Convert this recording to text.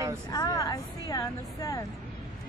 Ah, I see, I understand.